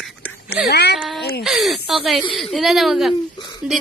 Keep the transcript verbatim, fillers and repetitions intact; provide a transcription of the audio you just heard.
That is. Okay, hindi na mag. Hindi.